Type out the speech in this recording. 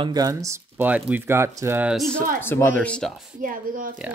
Guns, but we've got some other stuff. Yeah, we got.